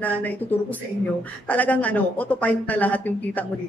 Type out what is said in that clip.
Na ituturo ko sa inyo, talagang ano, autopilot na lahat yung kita mo dito.